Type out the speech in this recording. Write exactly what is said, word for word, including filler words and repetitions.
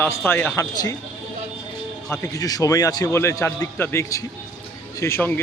রাস্তায় হাঁটছি, হাতে কিছু সময় আছে বলে চারদিকটা দেখছি, সেই সঙ্গে।